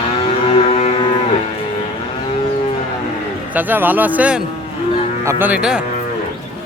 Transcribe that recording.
চাচা ভালো আছেন? আপনার এটা?